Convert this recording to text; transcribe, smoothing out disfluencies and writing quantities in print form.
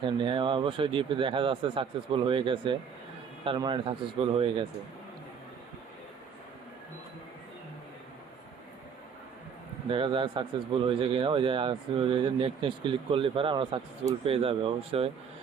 এখানে অবশ্যই ডিপে দেখা যাচ্ছে সাকসেসফুল হয়ে গেছে, তার মানে সাকসেসফুল হয়ে গেছে। দেখা যাক সাকসেসফুল হয়েছে কিনা। ওই যে next next click করলে পরে আমরা সাকসেসফুল পেয়ে যাবে অবশ্যই।